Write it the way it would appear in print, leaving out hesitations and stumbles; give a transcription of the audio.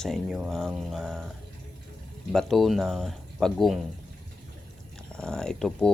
Sa inyo ang bato na pagong. Ito po.